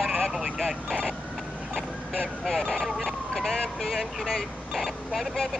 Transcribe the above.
Heavily, K. 10-4. Command to engine 8. Right above the